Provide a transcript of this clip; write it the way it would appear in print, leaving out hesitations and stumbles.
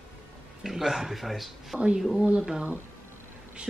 Got a happy face. What are you all about?